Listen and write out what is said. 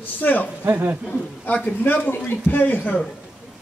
Self. I could never repay her.